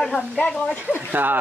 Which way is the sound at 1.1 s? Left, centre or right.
Right.